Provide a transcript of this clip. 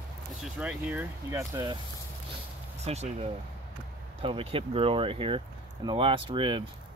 It's just right here. You got the essentially the pelvic hip girdle right here, and the last rib.